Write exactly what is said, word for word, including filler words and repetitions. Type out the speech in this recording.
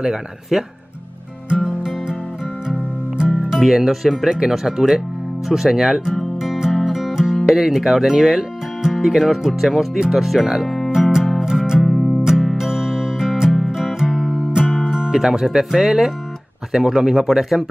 De ganancia, viendo siempre que no sature su señal en el indicador de nivel y que no lo escuchemos distorsionado. Quitamos el P F L, hacemos lo mismo por ejemplo.